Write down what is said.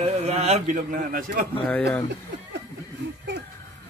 Bilog na nasyon. Ayan.